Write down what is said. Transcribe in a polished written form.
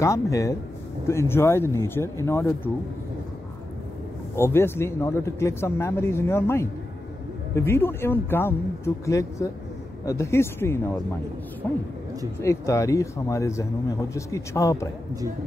Come here to enjoy the nature in order to, obviously, in order to click some memories in your mind. But we don't even come to click the history in our minds. Fine. So एक तारीख हमारे जहनों में हो जिसकी छाप रहे।